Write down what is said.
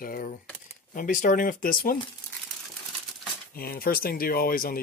So I'm going to be starting with this one. And the first thing to do always on